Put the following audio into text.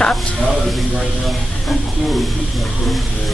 Chopped.